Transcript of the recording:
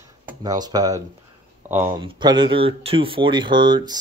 Mouse pad. Predator 240 hertz.